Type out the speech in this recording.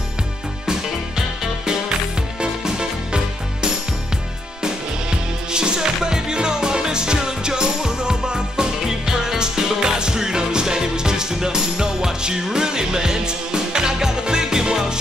She said, babe, you know I miss Jill and Joe and all my funky friends. But my street understanding was just enough to know what she really meant. And I got to thinking while